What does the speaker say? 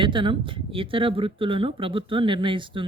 వేతనం, ఇతర భృతులను ప్రభుత్వం నిర్ణయిస్తుంది.